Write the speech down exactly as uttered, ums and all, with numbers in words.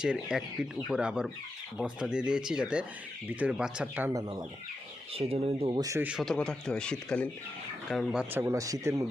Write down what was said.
এক ফিট উপরে আবার বস্তা দিয়ে দিয়েছি যাতে ভিতরে বাচ্চার ঠান্ডা না লাগে। সেই জন্য কিন্তু অবশ্যই সতর্ক থাকতে হয় শীতকালীন, কারণ বাচ্চাগুলো শীতের মধ্যে।